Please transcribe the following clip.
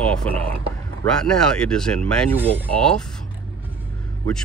Off and on. Right now it is in manual off, which